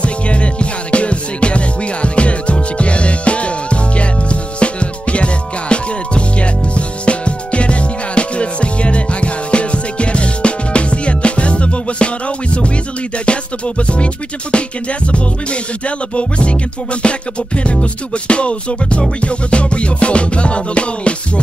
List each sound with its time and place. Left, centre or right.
0.0 s music: left
13.2 s music: left